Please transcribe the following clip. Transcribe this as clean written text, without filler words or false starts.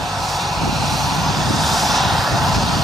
(no speech)